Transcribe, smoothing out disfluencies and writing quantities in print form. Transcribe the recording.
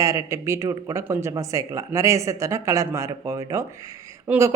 Carrot, beetroot கூட கொஞ்சமாக சேர்க்கலாம். நிறைய சேர்த்தோன்னா கலர் மாறி போயிடும். உங்கள்.